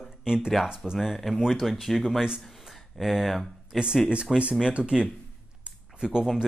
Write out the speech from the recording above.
entre aspas, né? É muito antiga, mas esse conhecimento que ficou, vamos dizer